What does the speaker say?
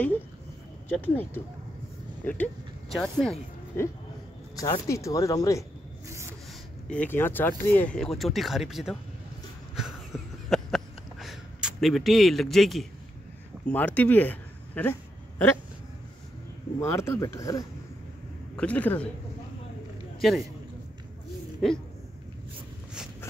चटनी तू बेटे, चाटने आई है, चाटती तू। अरे रमरे, एक यहाँ चाट रही है, एक वो चोटी खा रही पीछे तो। नहीं बेटी लग जाएगी, मारती भी है। अरे अरे मारता बेटा, अरे खुजली कर रहे चले।